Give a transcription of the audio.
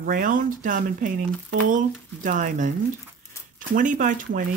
Round diamond painting full diamond, 20 by 20.